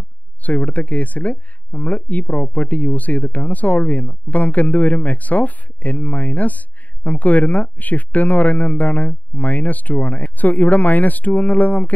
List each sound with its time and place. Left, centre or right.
0.4 s speech: left